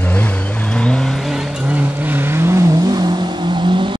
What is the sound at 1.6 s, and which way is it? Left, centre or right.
Vehicle, right.